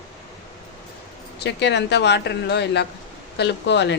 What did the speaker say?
చక్కెర అంతా వాటర్లో ఇలా కలుపుకోవాలండి.